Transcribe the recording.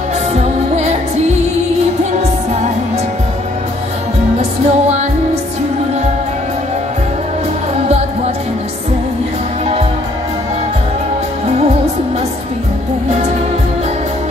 Somewhere deep inside, you must know I miss you. But what can I say? Rules must be obeyed.